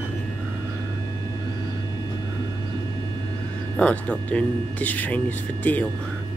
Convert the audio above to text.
Oh, it's not doing this train is for deal.